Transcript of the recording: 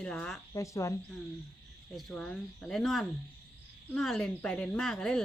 ละ ไปสวน ไปสวนก็เลยนอน นอนเล่นไปเล่นมาก็เลย